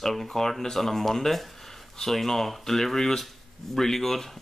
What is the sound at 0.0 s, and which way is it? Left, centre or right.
Speech, centre.